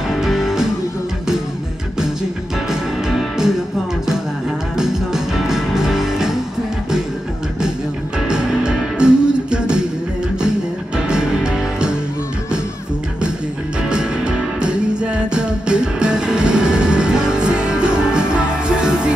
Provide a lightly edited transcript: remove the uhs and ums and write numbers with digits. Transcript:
이글거리는 에너지 울려 퍼져라 하면서 앵테기를 올리며 느껴지는 엔진의 달리자 저 끝까지. 밤새도록 멈추지.